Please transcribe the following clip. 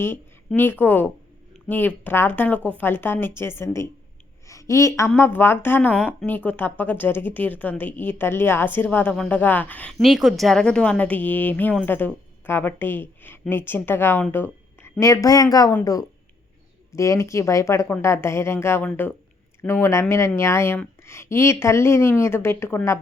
నీకు నీ ప్రార్థనలకు ఫలితాన్ని ఇచ్చేసింది. ఈ అమ్మ వాగ్దానం నీకు తప్పక జరిగి తీరుతుంది. ఈ తల్లి ఆశీర్వాదం ఉండగా నీకు జరగదు అన్నది ఏమీ ఉండదు. కాబట్టి నిశ్చింతగా ఉండు, నిర్భయంగా ఉండు, దేనికి భయపడకుండా ధైర్యంగా ఉండు. నువ్వు నమ్మిన న్యాయం, ఈ తల్లి నీ మీద పెట్టుకున్న.